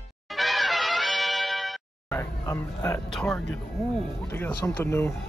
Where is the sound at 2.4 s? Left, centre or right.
Centre.